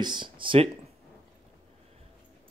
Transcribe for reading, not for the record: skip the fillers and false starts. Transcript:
Sit.